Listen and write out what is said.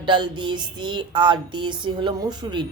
ডাল দিয়েছি, আর দিয়েছি হলো মুসুরির।